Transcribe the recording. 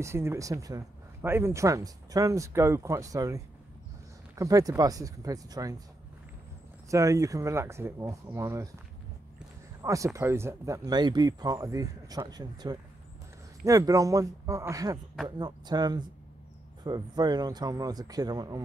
Seemed a bit simpler. Like even trams. Trams go quite slowly compared to buses, compared to trains. So you can relax a bit more on one of those. I suppose that that may be part of the attraction to it. Never been on one. I have, but not for a very long time. When I was a kid, I went on